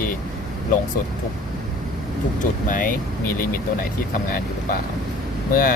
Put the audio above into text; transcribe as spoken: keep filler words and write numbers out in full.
ลงสุดทุก ทุกจุดไหม มี limit ตัวไหนที่ทำงานอยู่หรือเปล่า เมื่อ